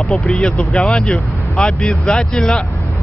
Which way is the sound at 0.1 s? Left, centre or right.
Centre.